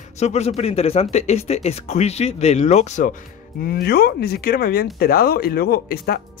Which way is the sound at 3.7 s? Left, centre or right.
Left.